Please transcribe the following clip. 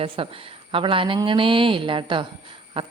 രസം. അവൾ അനങ്ങണേ ഇല്ല കേട്ടോ.